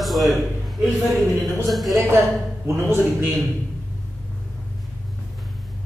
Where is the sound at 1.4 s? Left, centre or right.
Centre.